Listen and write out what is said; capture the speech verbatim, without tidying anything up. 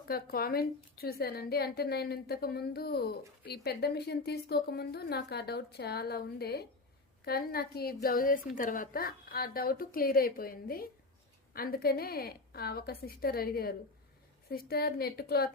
ఒక కామెంట్ చూశానండి. అంటే నేను ఇంతకు ముందు ఈ పెద్ద మిషన్ తీసుకోకముందు నాకు ఆ డౌట్ చాలా ఉండే, కానీ నాకు ఈ బ్లౌజ్ వేసిన తర్వాత ఆ డౌట్ క్లియర్ అయిపోయింది. అందుకనే ఒక సిస్టర్ అడిగారు, sister net cloth.